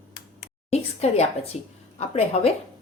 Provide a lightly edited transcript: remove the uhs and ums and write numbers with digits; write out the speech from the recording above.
mix કર્યા પછી આપણે હવે